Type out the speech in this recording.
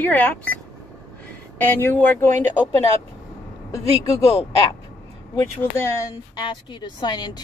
Your apps, and you are going to open up the Google app, which will then ask you to sign into.